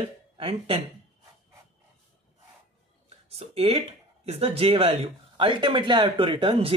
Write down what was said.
and 10. So 8 is the j value. Ultimately, I have to return j.